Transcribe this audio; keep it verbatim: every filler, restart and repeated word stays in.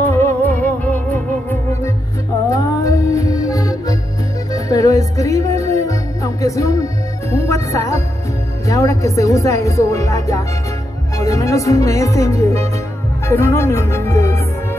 Ay, pero escríbeme, aunque sea un, un WhatsApp, ya ahora que se usa eso, ¿verdad? Ya, o de menos un Messenger, pero no me olvides.